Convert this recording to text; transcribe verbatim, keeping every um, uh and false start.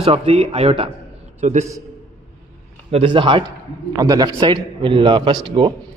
Of the aorta. So this, now this is the heart. On the left side, we'll uh, first go.